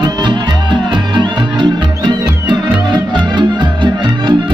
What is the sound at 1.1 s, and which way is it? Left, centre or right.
Music, right.